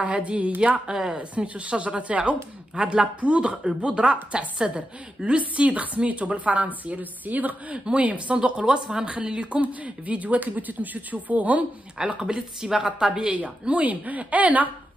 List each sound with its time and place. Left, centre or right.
0.0 s speech: right
0.9 s speech: centre
1.4 s a woman's voice: right
7.7 s speech: right
8.6 s a woman's voice: centre; by 11.6 s right
12.1 s a woman's voice: right
13.4 s speech: right